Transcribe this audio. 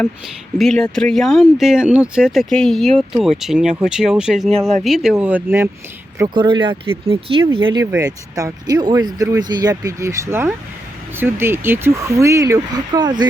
Біля троянди, ну це таке її оточення. Хоч я вже зняла відео одне про короля квітників, ялівець. Так, і ось, друзі, я підійшла сюди і цю хвилю показую.